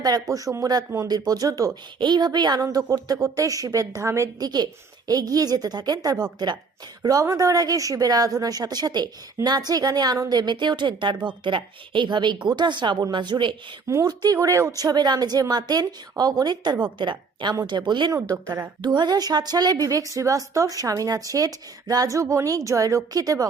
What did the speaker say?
ব্যারাকপুর শম্ভুনাথ মন্দির পর্যন্ত এইভাবেই আনন্দ করতে করতে শিবের ধামের দিকে এগিয়ে যেতে থাকেন তার ভক্তেরা। রওনা দেওয়ার আগে শিবের আরাধনার সাথে সাথে নাচে গানে আনন্দে মেতে ওঠেন তার ভক্তেরা। এইভাবেই গোটা শ্রাবণ মাস জুড়ে মূর্তি গড়ে উৎসবের আমেজে মাতেন অগণিত তার ভক্তেরা, এমনটাই বললেন উদ্যোক্তারা। 2007 সালে বিবেক শ্রীবাস্তব, স্বামীনাথ শেঠ, রাজু বণিক, জয়রক্ষিত এবং